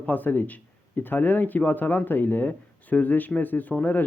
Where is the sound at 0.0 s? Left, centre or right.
Left.